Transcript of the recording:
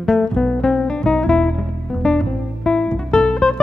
(no speech)